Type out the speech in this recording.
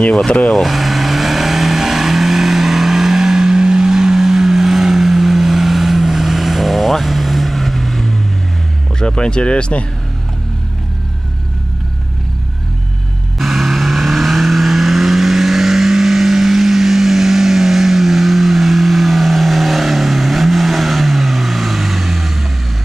Нива Travel. О, уже поинтересней.